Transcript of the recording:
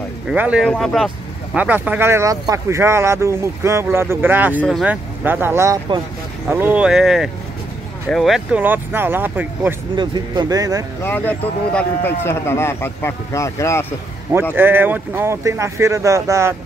Valeu, um abraço. Um abraço pra galera lá do Pacujá, lá do Mucambo, lá do Graça, né? Lá da Lapa. Alô, é o Edson Lopes na Lapa, que gosta dos meus vídeos também, né? Ali é todo mundo ali no pé de Serra da Lapa, de Pacujá, Graça. Ontem na feira da